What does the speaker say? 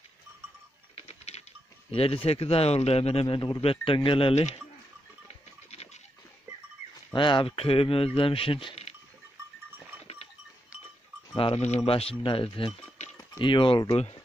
7-8 ay oldu hemen hemen gurbetten geleli. Bayağı bir köyümü özlemişim. Malımızın başındayız hem. İyi oldu.